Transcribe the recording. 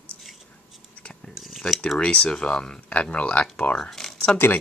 Like the race of Admiral Ackbar, something like